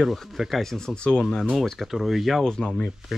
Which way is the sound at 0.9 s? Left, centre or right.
Left.